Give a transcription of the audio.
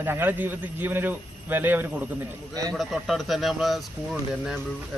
ഞങ്ങളുടെ ജീവനൊരു വില അവർ കൊടുക്കുന്നില്ല. ഇവിടെ തൊട്ടടുത്ത് തന്നെ നമ്മളെ സ്കൂളുണ്ട്, NM.